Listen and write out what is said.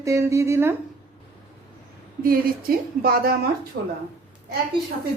তেল দিয়ে দিলাম, দিয়ে দিচ্ছি বাদাম আর ছোলা একই সাথে।